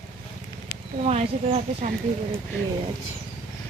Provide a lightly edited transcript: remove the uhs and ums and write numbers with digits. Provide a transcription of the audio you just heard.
তোর মা এসে তোর হাতে শান্তি করে দিয়ে যাচ্ছে।